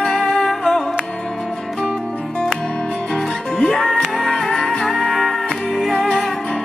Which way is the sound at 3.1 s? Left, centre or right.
Centre.